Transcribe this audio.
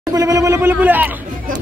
Pule, pule, pule, pule, pule.